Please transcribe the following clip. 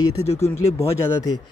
थे जो कि उनके लिए बहुत ज़्यादा थे।